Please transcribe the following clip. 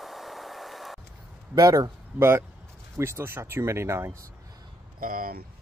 Better, but we still shot too many nines.